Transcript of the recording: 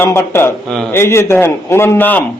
নাম্বারটা, এই যে দেখেন ওনার নাম।